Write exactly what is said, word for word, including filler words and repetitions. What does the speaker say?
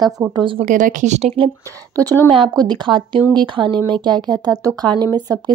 था फ़ोटोज़ वगैरह खींचने के लिए। तो चलो मैं आपको दिखाती हूँ कि खाने में क्या क्या था। तो खाने में सबके।